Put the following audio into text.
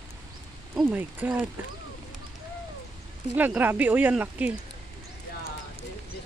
Oh my God. Bigla, grabe. Oh, yan, laki.